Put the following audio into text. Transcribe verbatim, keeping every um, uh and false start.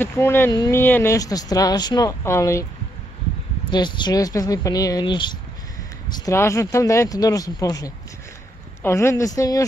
Kune nije nešto strašno, ali to jest šezdeset pet lipa nije ništa strašno, tako da eto, dobro smo prošli. A želim da snimim još.